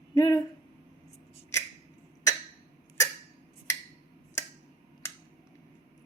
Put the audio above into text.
Ruru.